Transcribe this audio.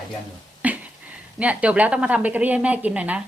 เดือนอยู่ เนี่ยจบแล้วต้องมาทำเบเกอรี่ให้แม่กินหน่อยนะ